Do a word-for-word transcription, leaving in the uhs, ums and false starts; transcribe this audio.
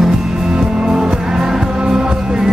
Повернути.